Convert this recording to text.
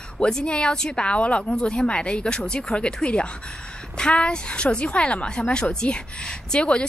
我今天要去把我老公昨天买的一个手机壳给退掉，他手机坏了嘛，想买手机，结果就。